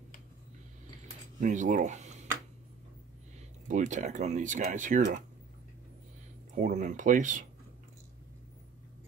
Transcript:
Use a little Blu Tack on these guys here to hold them in place.